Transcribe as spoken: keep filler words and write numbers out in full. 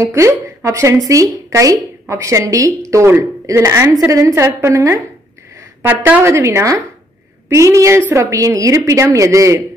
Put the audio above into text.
மூக்கு, option C கை, option D தோல். இதுல ஆன்சர் எதுன்னு செலக்ட் பண்ணுங்க. பத்தாவது வினா, பீனியல் சுரப்பியின் இருப்பிடம் எது?